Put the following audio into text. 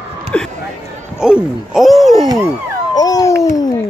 Oh, oh, oh.